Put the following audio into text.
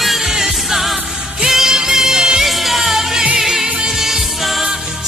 Give me.